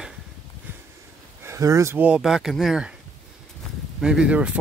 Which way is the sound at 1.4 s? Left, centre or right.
Right.